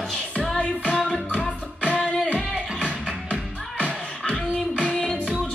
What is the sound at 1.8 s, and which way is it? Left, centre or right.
Music, left.